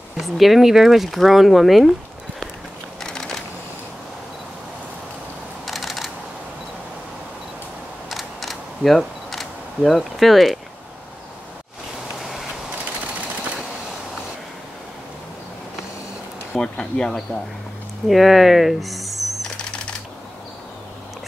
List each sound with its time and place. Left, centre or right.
0.2 s speech: centre
3.0 s typing: centre
5.7 s a sound: centre
8.1 s camera: centre
16.5 s speech: centre
18.0 s speech: centre